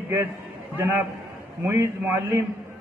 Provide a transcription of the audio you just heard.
Guest जनाब Muizz Muallem.